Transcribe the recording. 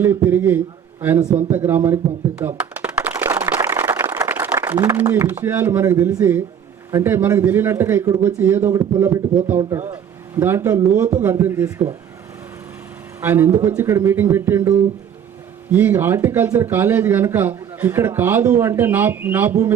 తిరిగి ఆయన సొంత గ్రామానికి పంపిద్దాం. ఇన్ని విషయాలు మనకు తెలిసి, అంటే మనకు తెలియనట్టుగా ఇక్కడికి వచ్చి ఏదో ఒకటి పుల్ల పెట్టి పోతూ ఉంటాడు. దాంట్లో లోతుగా అర్థం చేసుకోవాలి. ఆయన ఎందుకు వచ్చి ఇక్కడ మీటింగ్ పెట్టిండు? ఈ హార్టికల్చర్ కాలేజ్ కనుక ఇక్కడ కాదు అంటే నా భూమి.